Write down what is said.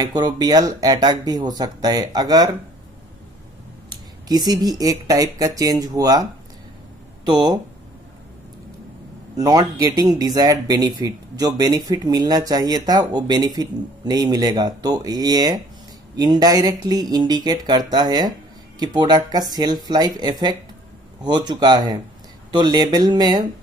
Microbial attack भी हो सकता है। अगर किसी भी एक टाइप का चेंज हुआ तो not getting desired benefit, जो बेनिफिट मिलना चाहिए था वो बेनिफिट नहीं मिलेगा। तो ये इनडायरेक्टली इंडिकेट करता है कि प्रोडक्ट का shelf life effect हो चुका है। तो लेबल में।